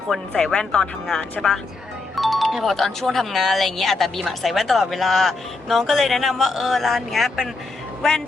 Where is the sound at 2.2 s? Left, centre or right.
Centre.